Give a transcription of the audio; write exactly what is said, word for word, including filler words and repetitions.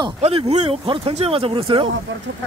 아니 뭐예요? 바로 던지자마자 물었어요? 아, 바로 첫.